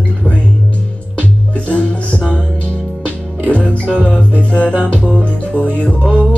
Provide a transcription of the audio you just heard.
Rain. 'Cause in the sun, you look so lovely that I'm falling for you. Oh.